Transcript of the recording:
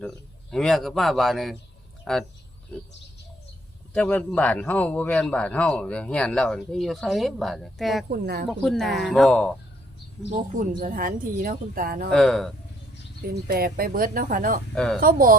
ให้เมียก็มาบ้านนี่ จักแม่นบ้านเฮาบ่แม่นบ้านเฮา แต่เฮือนลาวจะอยู่ไสบ้านนี่ แต่ บ่คุ้นหน้า บ่คุ้นหน้า บ่ บ่คุ้นสถานที่เนาะคุณตาเนาะ เออ เป็นแปลกไปเบิดเนาะค่ะเนาะ เออ เขาบอก